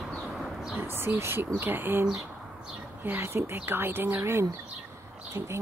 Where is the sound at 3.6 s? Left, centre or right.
Right.